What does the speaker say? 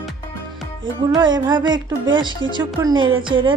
এগুলো এভাবে একটু বেশ কিছুক্ষণ নেড়ে চেড়ে।